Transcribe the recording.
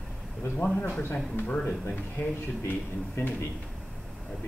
If it's 100% converted, then K should be infinity, right?